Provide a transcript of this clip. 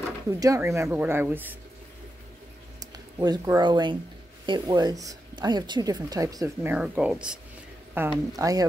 Who don't remember what I was growing, it was, I have two different types of marigolds. I have